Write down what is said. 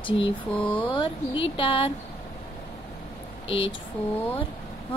G for guitar, H for.